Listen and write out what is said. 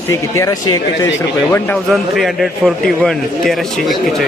ठीक आहे, 1341 रुपये, 1341, 1341.